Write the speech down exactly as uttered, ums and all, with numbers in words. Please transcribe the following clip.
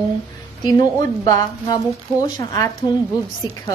Tinuod ba nga mo push ang atong boobsicle?